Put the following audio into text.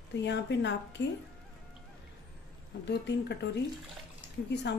तो यहाँ पे नाप के 2-3 कटोरी, क्योंकि